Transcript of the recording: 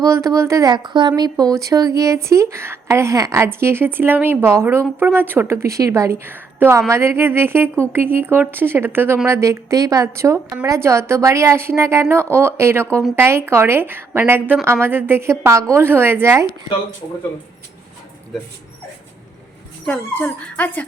বলতে বলতে দেখো আমি পৌঁছেও গিয়েছি। আর হ্যাঁ, আজকে এসেছিলাম আমি বহরমপুর আমার ছোটো পিসির বাড়ি। তো আমাদেরকে দেখে কুকি কী করছে সেটা তো তোমরা দেখতেই পাচ্ছ। আমরা যতবারই আসি না কেন ও এরকমটাই করে, মানে একদম আমাদের দেখে পাগল হয়ে যায়। চল ওপরে চলো। দেখ। চলো চলো, আচ্ছা।